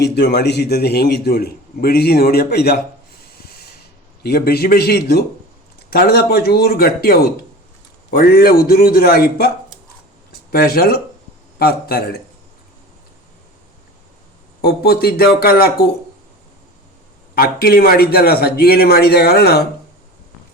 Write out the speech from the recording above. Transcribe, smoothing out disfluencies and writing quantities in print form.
ಇದ್ದು ಮಡಿಸಿದ್ದದು ಹೆಂಗಿದ್ದೋಳಿ ಬಿಡಿಸಿ ನೋಡಿಯಪ್ಪ. ಇದ ಈಗ ಬಿಸಿ ಬಿಸಿ ಇದ್ದು ತಣದಪ್ಪ ಚೂರು ಗಟ್ಟಿ ಆಗುತ್ತು, ಒಳ್ಳೆ ಉದುರು ಉದುರಾಗಿಪ್ಪ ಸ್ಪೆಷಲ್ ಪತ್ತರಡೆ. ಒಪ್ಪುತ್ತಿದ್ದವಕ್ಕಲ್ಲಕ್ಕು ಅಕ್ಕಿಲಿ ಮಾಡಿದ್ದಲ್ಲ, ಸಜ್ಜಿಗೆಲಿ ಮಾಡಿದ ಕಾರಣ.